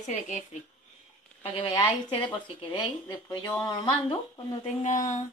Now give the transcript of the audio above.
De Kefri. Para que veáis ustedes por si queréis. Después yo os lo mando cuando tenga.